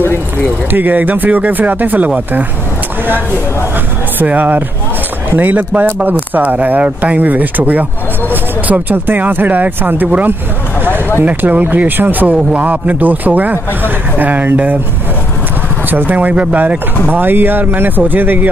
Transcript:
दिन फ्री हो गया। ठीक है, एकदम फ्री होकर फिर आते हैं, फिर लगवाते हैं। सो यार नहीं लग पाया, बड़ा गुस्सा आ रहा है यार, टाइम भी वेस्ट हो गया। सो अब चलते हैं यहाँ से direct Shantipuram next level creation. So वहाँ अपने दोस्त लोग हैं एंड चलते हैं वहीं पे अब डायरेक्ट। भाई यार मैंने सोचे थे कि